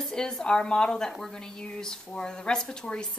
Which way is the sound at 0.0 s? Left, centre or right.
Centre.